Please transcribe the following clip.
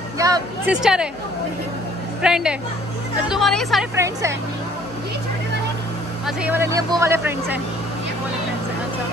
या सिस्टर है, फ्रेंड है? अच्छा, तुम्हारे ये सारे फ्रेंड्स हैं? ये छोटे वाले। अच्छा, ये वाले नहीं है, वो वाले फ्रेंड्स हैं, ये वाले फ्रेंड्स हैं। अच्छा।